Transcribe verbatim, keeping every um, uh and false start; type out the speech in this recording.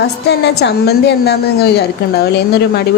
First തന്നെ ചമ്മന്തി എന്താണെന്ന് നിങ്ങൾ വിചാരിക്കുന്നുണ്ടാവില്ലേ? ഇന്നൊരു മടി.